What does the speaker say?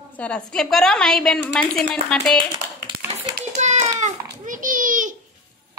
સરસ, ક્લેપ કરો માહીબેન, માનસીબેન માટે.